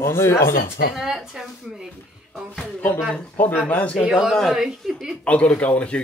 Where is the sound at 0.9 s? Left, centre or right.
Centre.